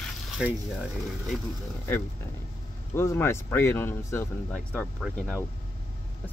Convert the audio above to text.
Crazy out here. They bootlegging everything. What was somebody spray it on themselves and like start breaking out? That's